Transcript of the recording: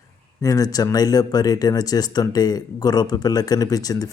నేను చెన్నైలో పర్యటన చేస్తుంటే గుర్రపు పిల్ల కనిపించింది.